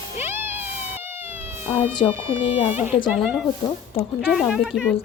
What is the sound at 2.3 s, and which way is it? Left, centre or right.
Speech, left.